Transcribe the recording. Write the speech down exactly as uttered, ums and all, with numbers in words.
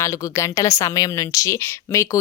నాలుగు గంటల సమయం నుంచి మీకు.